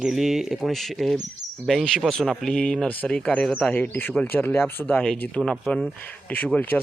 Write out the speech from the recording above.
गेली 1982पासून आपली ही नर्सरी कार्यरत आहे. टिश्यू कल्चर लॅबसुद्धा आहे, जिथून आपण टिश्यू कल्चर.